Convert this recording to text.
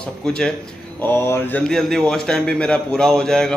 सब कुछ है। और जल्दी जल्दी वॉच टाइम भी मेरा पूरा हो जाएगा।